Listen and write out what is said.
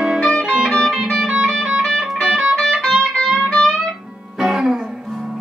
(no speech)